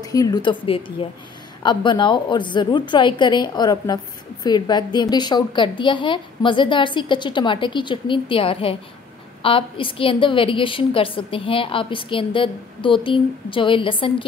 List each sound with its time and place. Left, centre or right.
0.0 s a woman's voice: centre